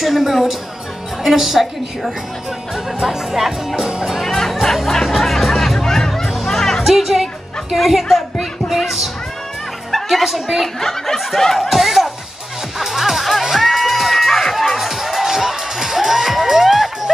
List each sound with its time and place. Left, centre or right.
0.0 s a woman's voice: centre
3.0 s speech: centre
3.3 s a woman's voice: centre
4.8 s music: centre
6.8 s music: centre
7.7 s a woman's voice: centre
10.2 s a woman's voice: centre
10.8 s snicker: centre
11.7 s speech: centre
12.7 s music: centre
14.9 s music: centre